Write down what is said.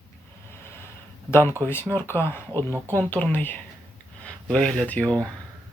Данко вісьмерка, одноконтурний. Вигляд його.